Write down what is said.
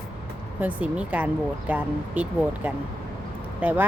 เพิ่นสิมีการโหวตกัน ปิดโหวตกัน แต่ว่า